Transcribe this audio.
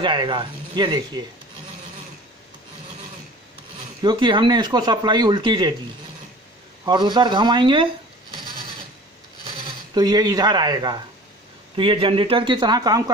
जाएगा। ये देखिए, क्योंकि हमने इसको सप्लाई उल्टी दे दी और उधर घुमाएंगे तो ये इधर आएगा। तो ये जनरेटर की तरह काम।